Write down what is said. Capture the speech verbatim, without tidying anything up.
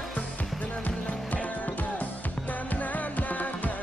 Na na na na na na na.